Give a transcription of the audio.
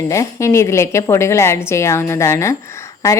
ഇനി ഇതിലേക്ക് പൊടികൾ ആഡ് ചെയ്യാവുന്നതാണ്. 1/2